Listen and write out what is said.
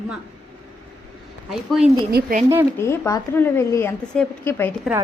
అయిపోయింది. నీ ఫ్రెండ్ ఏమిటి బాత్రూంలో వెళ్ళి ఎంతసేపటికి బయటికి.